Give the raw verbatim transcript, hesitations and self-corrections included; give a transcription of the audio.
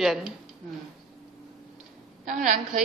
人。嗯，当然可以。